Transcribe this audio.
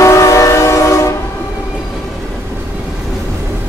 (no speech)